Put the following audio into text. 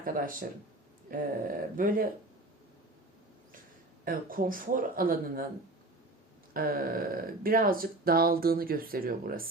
Arkadaşlarım, böyle konfor alanının birazcık dağıldığını gösteriyor burası.